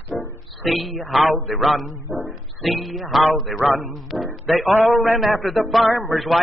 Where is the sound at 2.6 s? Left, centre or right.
Centre.